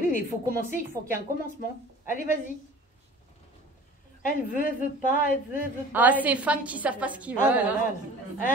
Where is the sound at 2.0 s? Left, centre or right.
Left.